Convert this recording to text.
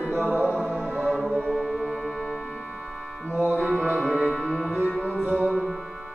Mori planet, muri.